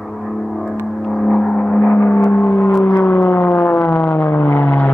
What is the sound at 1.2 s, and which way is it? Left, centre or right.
Gong, centre.